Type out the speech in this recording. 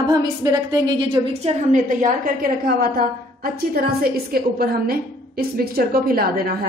अब हम इसमें रख देंगे ये जो मिक्सचर हमने तैयार करके रखा हुआ था, अच्छी तरह से इसके ऊपर हमने इस मिक्सचर को फैला देना है।